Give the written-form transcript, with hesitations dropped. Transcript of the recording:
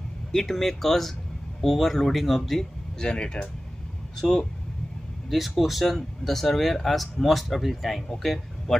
It may cause overloading of the generator. So this question the surveyor asks most of the time. Okay, what